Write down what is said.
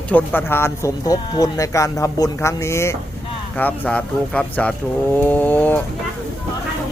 ชนประทานสมทบทุนในการทำบุญครั้งนี้ ครับสาธุครับสาธุ